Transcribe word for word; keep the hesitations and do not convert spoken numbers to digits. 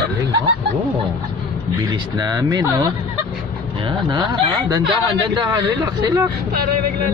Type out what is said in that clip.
Galing, oh. Oh. Bilis namin, oh. Yan, ha? Ha? Dandahan, dandahan. Relax, relax. Parang nagla